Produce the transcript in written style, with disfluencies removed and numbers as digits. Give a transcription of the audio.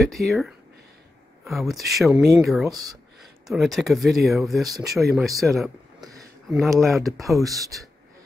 Here with the show Mean Girls. Thought I'd take a video of this and show you my setup. I'm not allowed to post.